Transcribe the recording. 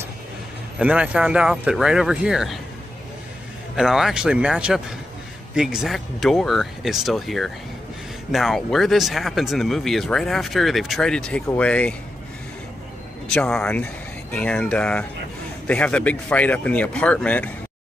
And then I found out that right over here, and I'll actually match up, the exact door is still here. Now, where this happens in the movie is right after they've tried to take away John, and they have that big fight up in the apartment.